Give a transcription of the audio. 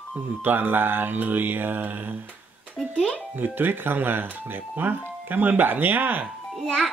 Toàn là người tuyết. Người tuyết không à, đẹp quá. Cảm ơn bạn nhé. Dạ.